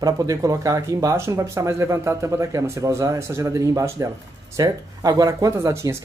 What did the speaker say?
Para poder colocar aqui embaixo, não vai precisar mais levantar a tampa da cama. Você vai usar essa geladeirinha embaixo dela, certo? Agora, quantas latinhas?